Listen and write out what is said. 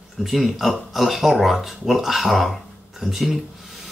فهمتيني؟ الحرات والاحرار، فهمتيني؟